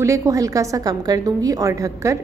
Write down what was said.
चूल्हे को हल्का सा कम कर दूंगी और ढककर।